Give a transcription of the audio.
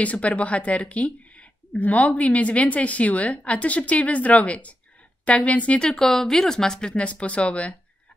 Superbohaterki mogli mieć więcej siły, a ty szybciej wyzdrowieć. Tak więc nie tylko wirus ma sprytne sposoby.